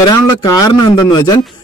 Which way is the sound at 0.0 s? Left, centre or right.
Centre.